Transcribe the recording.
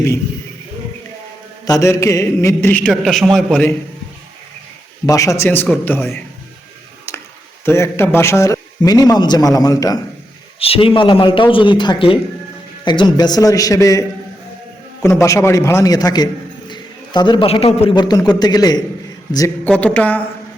তাদেরকে নির্দিষ্ট একটা সময় পরে বাসা চেঞ্জ করতে হয়। তো একটা বাসার মিনিমাম যে মালামালটা, সেই মালামালটাও যদি থাকে, একজন ব্যাচেলার হিসেবে কোনো বাসা বাড়ি ভাড়া নিয়ে থাকে, তাদের বাসাটাও পরিবর্তন করতে গেলে যে কতটা